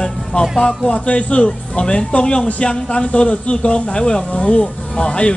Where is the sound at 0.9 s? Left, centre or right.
Left.